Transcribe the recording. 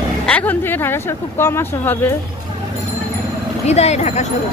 এখন থেকে ঢাকা শহর খুব কম আসা হবে। বিদায় ঢাকা শহর।